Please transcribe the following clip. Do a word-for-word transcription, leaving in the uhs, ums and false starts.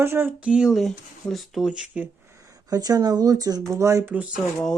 Пожовтіли листочки. Хоча на вулиці ж була і плюсова.